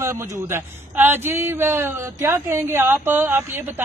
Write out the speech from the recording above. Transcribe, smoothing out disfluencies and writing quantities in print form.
मौजूद है। जी, क्या कहेंगे आप ये बताएं।